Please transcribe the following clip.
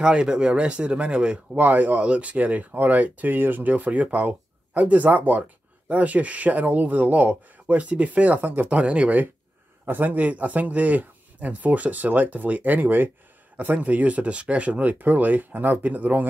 Harry, but we arrested him anyway. Why? Oh, it looks scary. Alright, 2 years in jail for you, pal. How does that work? That's just shitting all over the law. Which, to be fair, I think they've done anyway. I think they enforce it selectively anyway. I think they use their discretion really poorly, and I've been at the wrong